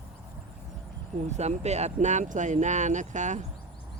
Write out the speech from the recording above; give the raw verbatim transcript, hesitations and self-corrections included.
ปู่สำไปอัดน้ำใส่นานะคะ